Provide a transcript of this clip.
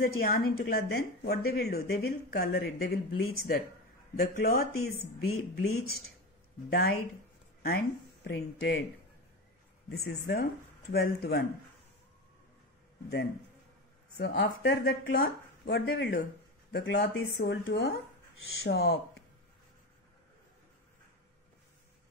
That yarn into cloth, then what they will do? They will color it, they will bleach that. The cloth is bleached, dyed and printed. This is the 12th one. Then, so after that cloth, what they will do? The cloth is sold to a shop.